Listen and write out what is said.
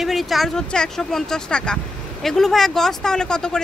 Delivery charge হচ্ছে 150 টাকা। এগুলো ভাইয়া গজ তাহলে কত করে?